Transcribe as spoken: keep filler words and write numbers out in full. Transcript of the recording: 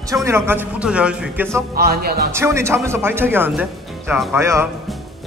채훈이랑 같이 붙어 잘 수 있겠어? 아, 아니야, 나. 채훈이 자면서 발차기 하는데? 자, 과연.